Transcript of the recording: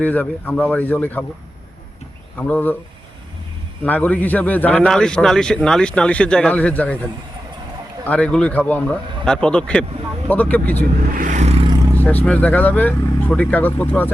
হয়ে যাবে, আমরা আবার এই জলে খাবো। আমরা তো নাগরিক হিসাবে মানে নালিশের জায়গা, নালিশের জায়গায় থাকবে, আর এগুলোই খাবো আমরা। আর পদক্ষেপ? পদক্ষেপ কিছুই নেই। শেষমেশ দেখা যাবে সঠিক কাগজপত্র আছে।